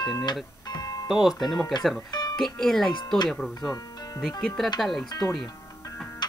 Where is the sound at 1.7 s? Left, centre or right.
Left.